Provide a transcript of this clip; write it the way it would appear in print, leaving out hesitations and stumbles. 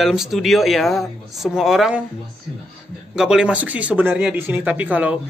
Dalam studio ya, semua orang nggak boleh masuk sih sebenarnya di sini, tapi kalau